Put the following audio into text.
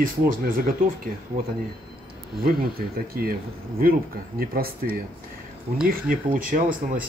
Сложные заготовки, вот они, выгнутые такие, вырубка непростые. У них не получалось наносить.